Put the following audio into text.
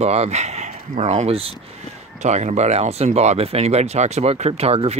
Bob. We're always talking about Alice and Bob. If anybody talks about cryptography.